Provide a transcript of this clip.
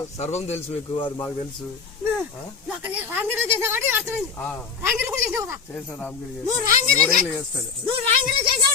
సర్వం తెలుసు మీకు, అది మాకు తెలుసు. నువ్వు అక్కడ రాంగిలో చేసినావు కాబట్టి అర్థమైంది. రాంగిలో కూడా చేసినావు కదా. చేసిన, రామగిరి. నువ్వు రాంగిరి మూడేళ్ళు చేస్తాను. నువ్వు రాంగిలో చేసినావు.